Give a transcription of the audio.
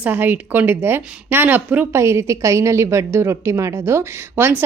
ಸಹ ಇಟ್ಕೊಂಡಿದ್ದೆ. ನಾನು ಅಪರೂಪ ಈ ರೀತಿ ಕೈನಲ್ಲಿ ಬಡ್ದು ರೊಟ್ಟಿ ಮಾಡೋದು. ಒಂದು.